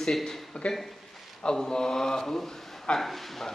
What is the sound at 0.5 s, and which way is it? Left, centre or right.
Speech, left.